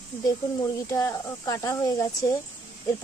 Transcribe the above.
দেখুন মুরগিটা কাটা হয়ে গেছে।